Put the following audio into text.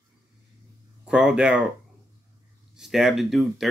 Crawled out, stabbed the dude